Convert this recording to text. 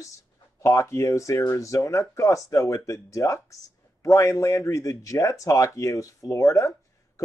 Hockey House Arizona, Costa with the Ducks. Brian Landry, the Jets, Hockey House Florida.